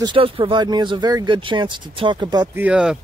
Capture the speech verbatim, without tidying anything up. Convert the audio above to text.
This does provide me as a very good chance to talk about the, uh,